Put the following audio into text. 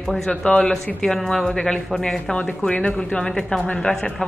Pues eso, todos los sitios nuevos de California que estamos descubriendo, que últimamente estamos en racha, estamos